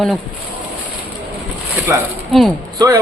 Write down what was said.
ఇట్లా. సో.